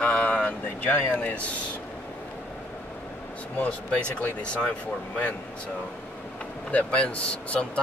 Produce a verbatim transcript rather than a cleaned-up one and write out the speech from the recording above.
And the Giant is, it's most basically designed for men, so it depends. Sometimes.